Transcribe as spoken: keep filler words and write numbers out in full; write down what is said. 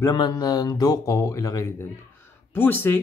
بلا ما نذوقوا إلى غير ذلك. Pousser.